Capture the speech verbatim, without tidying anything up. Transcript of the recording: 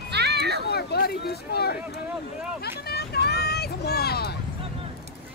Be smart, buddy. Be smart. Help him out, guys! Come on.